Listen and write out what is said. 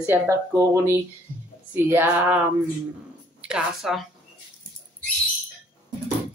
Sia balconi sia casa.